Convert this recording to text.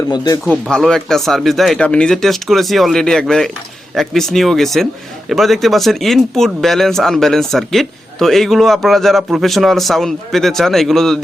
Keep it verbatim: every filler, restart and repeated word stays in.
মধ্যে খুব ভালো একটা সার্ভিস দেয়। এটা আমি নিজে টেস্ট করেছি অলরেডি, এক এক পিস নিয়েও গেছেন। এবার দেখতে পাচ্ছেন input balance unbalance circuit. তো এইগুলো আপনারা যারা প্রফেশনাল সাউন্ড পেতে চান, এগুলো।